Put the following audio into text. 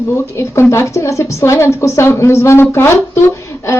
І ВКонтакті. У нас є посилання на таку саму звану карту.